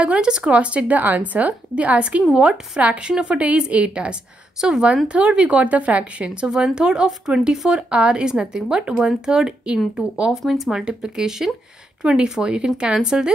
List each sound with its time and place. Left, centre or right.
0.0 s speech: centre
10.3 s speech: centre